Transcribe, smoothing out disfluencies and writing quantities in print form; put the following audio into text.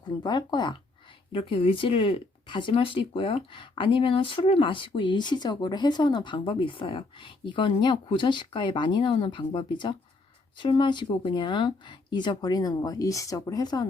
공부할 거야. 이렇게 의지를 다짐할 수 있고요. 아니면 술을 마시고 일시적으로 해소하는 방법이 있어요. 이건요, 고전시가에 많이 나오는 방법이죠. 술 마시고 그냥 잊어버리는 거, 일시적으로 해소하는.